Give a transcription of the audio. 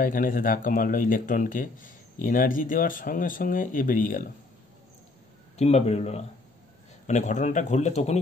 এখানে এসে ধাক্কা মারলো ইলেকট্রনকে, এনার্জি দেওয়ার সঙ্গে সঙ্গে এ বেরিয়ে গেল কিংবা বেরোলো না, মানে ঘটনাটা ঘটলে তখনই।